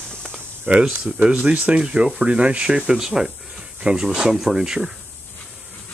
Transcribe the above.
As these things go, pretty nice shape inside. Comes with some furniture.